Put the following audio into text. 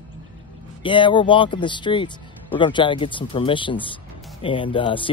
Yeah, we're walking the streets. We're going to try to get some permissions and see.